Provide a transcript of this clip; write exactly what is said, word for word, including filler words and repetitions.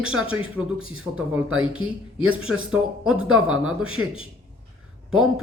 Większa część produkcji z fotowoltaiki jest przez to oddawana do sieci. Pompy.